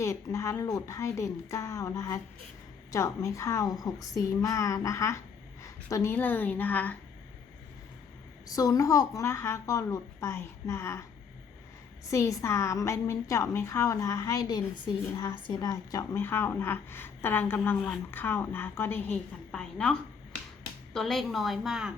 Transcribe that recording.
7นะคะ หลุดให้เด่น 9 นะคะ เจาะไม่เข้า 6 4 มานะคะ ตัวนี้เลยนะคะ 06 นะคะก็หลุดไปนะคะ 43แอดมินเจาะไม่เข้านะคะ ให้เด่น 4 นะคะ เสียดายเจาะไม่เข้านะคะ ตารางกำลังวันเข้านะคะ ก็ได้เฮกันไปเนาะ ตัวเลขน้อยมาก